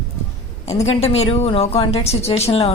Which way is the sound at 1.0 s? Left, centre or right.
Left.